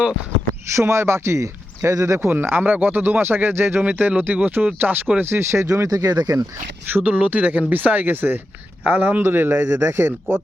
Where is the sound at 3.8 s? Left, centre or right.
Right.